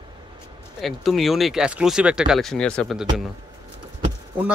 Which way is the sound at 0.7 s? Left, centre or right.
Centre.